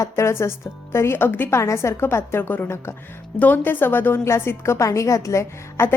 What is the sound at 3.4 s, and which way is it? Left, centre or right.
A woman's voice, left.